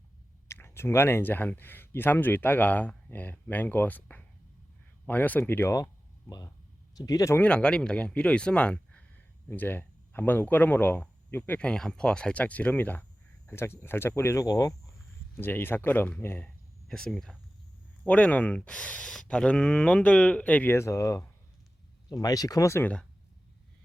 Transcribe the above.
중간에 이제 한 2, 3주 있다가 맹고 완효성 비료, 뭐 비료 종류는 안 가립니다. 그냥 비료 있으면 이제 한번 웃거름으로 600평에 한 포 살짝 지릅니다. 살짝 살짝 뿌려주고 이제 이삭거름 했습니다. 올해는 다른 논들에 비해서 좀 많이 시커멓습니다.